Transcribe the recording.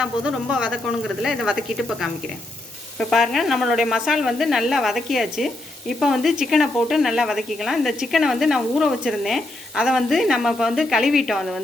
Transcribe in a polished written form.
போதும், ரொம்ப வதக்கணுங்கிறதுல இதை வதக்கிட்டு இப்போ காமிக்கிறேன். இப்போ பாருங்கள், நம்மளுடைய மசால் வந்து நல்லா வதக்கியாச்சு. இப்போ வந்து சிக்கனை போட்டு நல்லா வதக்கிக்கலாம். இந்த சிக்கனை வந்து நான் ஊற வச்சுருந்தேன். அதை வந்து நம்ம இப்போ வந்து கழுவிட்டோம். அதை வந்து.